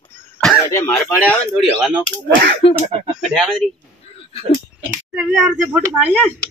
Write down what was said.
अरे मारे पाड़े आवे ने थोड़ी हवा नोखूं। अठे आवे री। यार, जे फोटो भाई है।